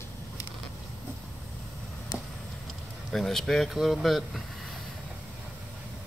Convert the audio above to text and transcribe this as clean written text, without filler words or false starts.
Bring this back a little bit.